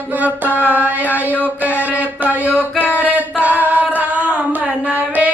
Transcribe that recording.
बताया यो करता राम नवे।